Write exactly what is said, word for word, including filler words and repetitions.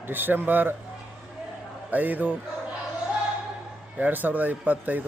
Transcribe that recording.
December ಐದು ಎರಡು ಸಾವಿರದ ಇಪ್ಪತ್ತೈದು.